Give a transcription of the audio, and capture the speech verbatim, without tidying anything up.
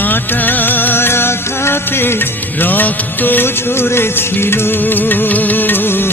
কাঁটার আঘাতে রক্ত ঝরেছিল।